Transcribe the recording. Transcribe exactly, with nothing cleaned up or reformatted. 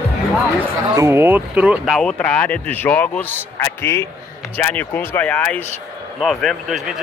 Do outro, da outra área de jogos aqui de Anicuns, Goiás, novembro de dois mil e dezenove.